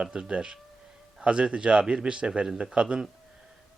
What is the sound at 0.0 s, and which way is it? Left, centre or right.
A man's voice, right.